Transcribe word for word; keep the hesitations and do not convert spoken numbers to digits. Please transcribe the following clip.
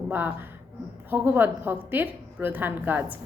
বা ভগবত ভক্তের প্রধান কাজ।